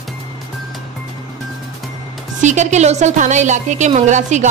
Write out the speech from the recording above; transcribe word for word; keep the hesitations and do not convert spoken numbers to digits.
सीकर के लोसल थाना इलाके के मंगरासी।